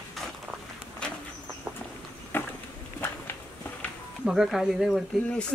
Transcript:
बघा काय लिहिलंय वरती.